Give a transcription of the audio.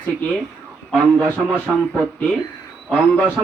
Ki? Ongo somo sompotti, ongo somo.